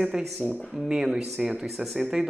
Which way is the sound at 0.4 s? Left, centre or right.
Right.